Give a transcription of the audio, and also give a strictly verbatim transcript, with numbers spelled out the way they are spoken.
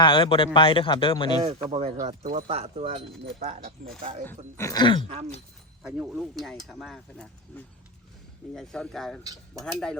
เอ้ยบ่ได้ไปเด้อครับเด้อมื้อนี้ เออก็บ่แม่นว่าตัวปะตัวแม่ปะดอกแม่ปะเอ้ยคน ห้ำพายุลูกใหญ่เข้ามาเพิ่นน่ะอืม มีใหญ่ซ้อนกายบ่ทันได้.